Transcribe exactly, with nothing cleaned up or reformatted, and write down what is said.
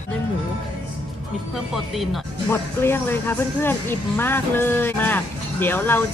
ได้หมู มีเพิ่มโปรตีนหน่อย หมดเกลี้ยงเลยค่ะเพื่อนๆ อิ่มมากเลยมาก เดี๋ยวเรา